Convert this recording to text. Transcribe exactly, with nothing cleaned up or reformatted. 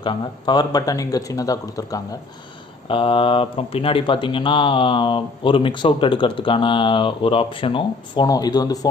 Power button இங்கே சின்னதாக கொடுத்துருக்காங்க. அப்புறம் பின்னாடி பார்த்தீங்கன்னா ஒரு மிக்ஸ் அவுட் எடுக்கிறதுக்கான ஒரு ஆப்ஷனும் ஃபோனோ, இது வந்து ஃபோன்.